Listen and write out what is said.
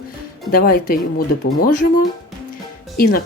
Давайте йому допоможемо і